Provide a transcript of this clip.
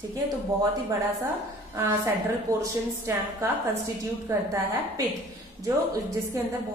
ठीक है, तो बहुत ही बड़ा सा central portion stem का कंस्टिट्यूट करता है पिथ, जो जिसके अंदर।